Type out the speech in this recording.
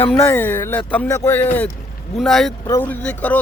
એમ નહીં, એટલે તમને કોઈ ગુનાહિત પ્રવૃત્તિ કરો.